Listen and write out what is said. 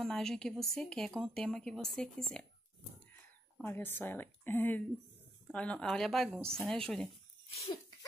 Personagem que você quer, com o tema que você quiser. Olha só ela. Olha a bagunça, né, Júlia?